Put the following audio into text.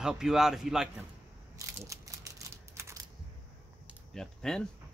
Help you out if you like them. Got the pen.